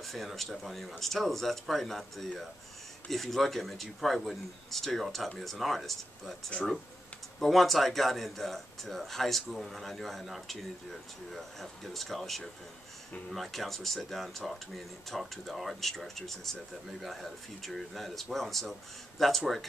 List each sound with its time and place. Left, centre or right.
0.0 s speech: centre
7.3 s speech: centre